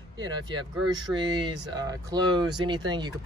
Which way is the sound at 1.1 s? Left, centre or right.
Centre.